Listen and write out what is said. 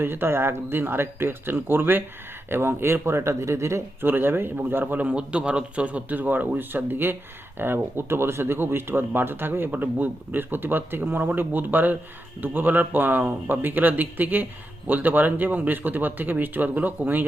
হয়েছে, তাই একদিন আরেকটু এক্সটেন্ড করবে এবং এরপর এটা ধীরে ধীরে চলে যাবে এবং যার ফলে মধ্য ভারত সহ ছত্তিশগড়, উড়িষ্যার দিকে, উত্তরপ্রদেশের দিকেও বৃষ্টিপাত বাড়তে থাকবে। এরপরে বৃহস্পতিবার থেকে মোটামুটি বুধবারের দুপুরবেলার বা বিকেলের দিক থেকে বলতে পারেন যে, এবং বৃহস্পতিবার থেকে বৃষ্টিপাতগুলো কমেই।